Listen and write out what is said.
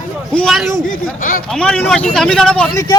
Who are you? আমার university আমি দাঁড়াবো, আপনি কে?